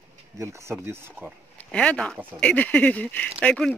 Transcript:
ديال الكسر ديال السكر. هذا غيكون.